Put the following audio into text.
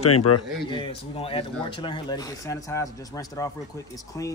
Thing, bro. Yeah, so we're gonna add the water chiller in here, let it get sanitized, just rinse it off real quick. It's clean.